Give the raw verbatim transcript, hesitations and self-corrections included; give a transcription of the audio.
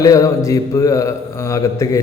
Jeep അകത്ത്.